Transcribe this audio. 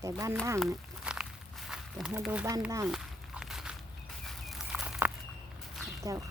แต่บ้านล่างเนี่ย จะหื้อดูบ้านล่าง เจ้า